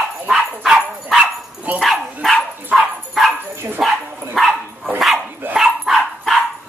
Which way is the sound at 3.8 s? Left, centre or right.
Centre.